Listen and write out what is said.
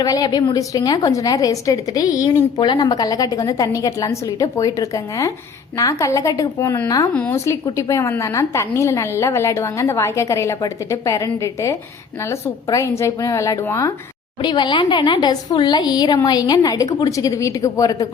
வேலையை அப்படியே முடிச்சிட்டுங்க. கொஞ்ச நேரம் ரெஸ்ட் எடுத்துட்டு ஈவினிங் போல் நம்ம கள்ளக்காட்டுக்கு வந்து தண்ணி கட்டலான்னு சொல்லிட்டு போயிட்டு இருக்கேங்க. நான் கள்ளக்காட்டுக்கு போகணுன்னா மோஸ்ட்லி குட்டி பையன் வந்தானா தண்ணியில் நல்லா விளையாடுவாங்க. அந்த வாய்க்கால் கரையில் படுத்துட்டு பிறண்டுட்டு நல்லா சூப்பராக என்ஜாய் பண்ணி விளையாடுவான். அப்படி விளையாண்டானா ட்ரெஸ் ஃபுல்லாக ஈரமாயிங்க, நடுக்கு பிடிச்சிக்குது வீட்டுக்கு போகிறதுக்கு.